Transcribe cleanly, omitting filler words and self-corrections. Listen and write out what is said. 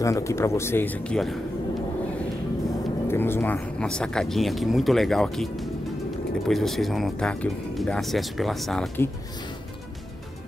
Mostrando aqui pra vocês aqui, olha. Temos uma sacadinha aqui muito legal aqui, que depois vocês vão notar que dá acesso pela sala aqui.